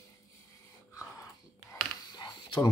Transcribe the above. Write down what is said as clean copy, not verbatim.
Sono